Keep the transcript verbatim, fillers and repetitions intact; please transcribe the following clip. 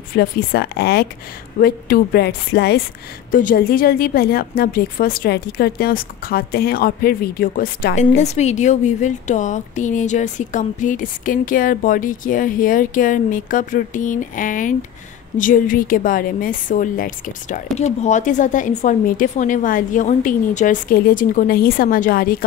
Fluffy सा egg with two bread slice. तो जल्दी जल्दी पहले अपना ब्रेकफास्ट रेडी करते हैं, उसको खाते हैं और फिर वीडियो को start. In this video we will talk teenagers की complete skin care, body care, hair care, makeup routine and jewellery के बारे में। So let's get start. Video बहुत ही ज़्यादा इन्फॉर्मेटिव होने वाली है उन टीनेजर्स के लिए जिनको नहीं समझ आ रही।